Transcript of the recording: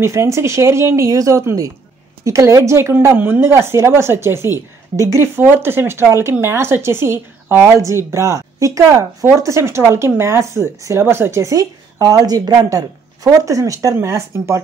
మీ ఫ్రెండ్స్కి షేర్ చేయండి, యూజ్ అవుతుంది. ఇక లేట్ చేయకుండా ముందుగా సిలబస్ వచ్చేసి degree fourth semester వాళ్ళకి మ్యాథ్స్ వచ్చేసి ఆల్జీబ్రా. ఇక ఫోర్త్ సెమిస్టర్ వాళ్ళకి మ్యాథ్స్ సిలబస్ వచ్చేసి ఆల్జీబ్రా అంటారు. Fourth semester maths important.